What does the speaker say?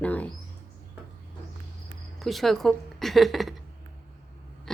หน่อย ผู้ช่วยคุก